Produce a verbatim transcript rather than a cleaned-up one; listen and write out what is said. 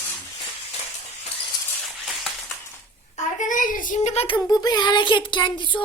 Arkadaşlar, şimdi bakın, bu bir hareket kendisi.